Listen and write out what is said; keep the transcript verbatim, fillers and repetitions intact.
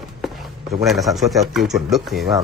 Chúng cái này là sản xuất theo tiêu chuẩn Đức thì vào.